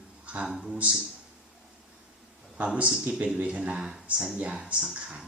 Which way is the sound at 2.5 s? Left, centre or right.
Right.